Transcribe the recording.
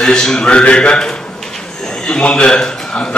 Suggestion well taken. ಈ ಮುಂದೆ ಅಂತ.